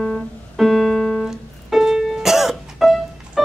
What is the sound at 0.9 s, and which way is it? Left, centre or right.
Music, centre.